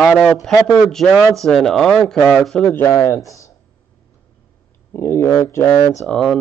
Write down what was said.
Auto Pepper Johnson on card for the Giants. New York Giants on